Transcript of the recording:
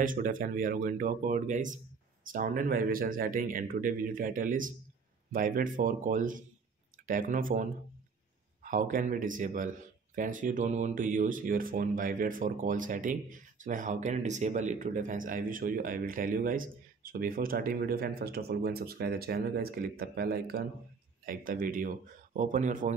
Today friend we are going to talk about guys sound and vibration setting, and today video title is vibrate for call Tecno phone, how can we disable. Friends, you don't want to use your phone vibrate for call setting, so how can you disable it today friends? I will show you, I will tell you guys. So before starting video friends, first of all go and subscribe the channel guys, click the bell icon, like the video, open your phone.